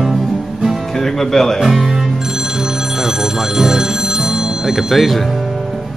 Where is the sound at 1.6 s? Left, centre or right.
Centre.